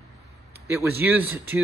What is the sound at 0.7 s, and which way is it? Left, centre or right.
Speech, centre.